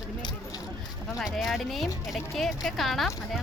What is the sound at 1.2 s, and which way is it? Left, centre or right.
Speech, centre.